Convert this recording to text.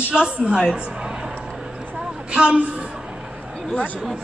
Entschlossenheit, Kampf.